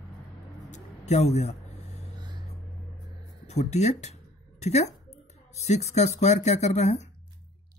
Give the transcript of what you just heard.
क्या हो गया 48, ठीक है। 6 का स्क्वायर क्या करना है?